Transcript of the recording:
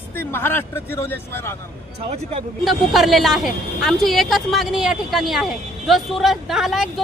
ती महाराष्ट्र जिरवल्याशिवाय राहणार नाही. छावाची काय भूमिका? पुकारलेला आहे. आमची एकच मागणी या ठिकाणी आहे, जो सूरज नालायक जो.